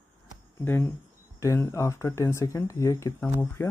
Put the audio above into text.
Then after 10 second ये कितना move किया।